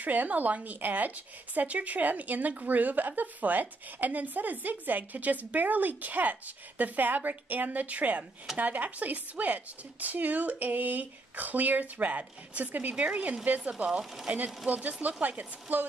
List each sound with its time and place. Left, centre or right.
0.0 s speech: right
14.7 s speech: right